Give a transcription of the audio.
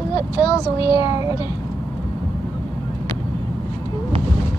It feels weird.